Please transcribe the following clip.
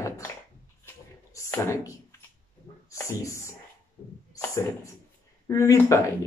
4, 5, 6, 7, 8 pailles.